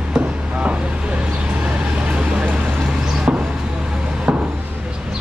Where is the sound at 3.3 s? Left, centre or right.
Right.